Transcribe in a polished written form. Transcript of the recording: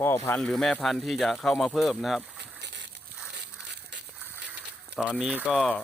พ่อพันธุ์หรือแม่พันธุ์ที่จะเข้ามาเพิ่มนะครับ ตอนนี้ก็